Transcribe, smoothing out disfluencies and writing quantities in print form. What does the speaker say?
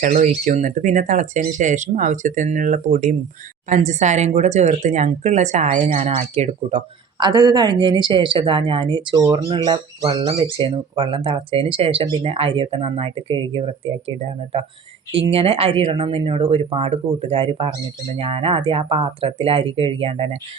ഒഴിക്കും. എന്നിട്ട് പിന്നെ തിളച്ചതിന് ശേഷം ആവശ്യത്തിനുള്ള പൊടിയും പഞ്ചസാരയും കൂടെ ചേർത്ത് ഞങ്ങൾക്കുള്ള ചായ ഞാൻ ആക്കിയെടുക്കും കേട്ടോ. അതൊക്കെ കഴിഞ്ഞതിന് ശേഷം ഇതാ ഞാൻ ചോറിനുള്ള വെള്ളം വെച്ചേന്നു. വെള്ളം തിളച്ചതിന് ശേഷം പിന്നെ അരിയൊക്കെ നന്നായിട്ട് കഴുകി വൃത്തിയാക്കി ഇടുകയാണ് കേട്ടോ. ഇങ്ങനെ അരി ഇടണം എന്ന് എന്നോട് ഒരുപാട് കൂട്ടുകാർ പറഞ്ഞിട്ടുണ്ട്. ഞാൻ ആദ്യം ആ പാത്രത്തിൽ അരി കഴുകിയാണ്ട് തന്നെ.